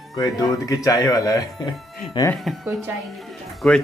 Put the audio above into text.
कोई दूध की चाय वाला है, हैं? कोई चाय नहीं पीता। कोई।